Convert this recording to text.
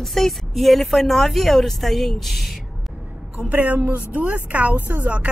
E ele foi 9 euros, tá, gente? Compramos duas calças, ó.